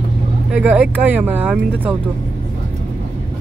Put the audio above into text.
ეგ კაია, მაგრამ არ მინდა დავდო.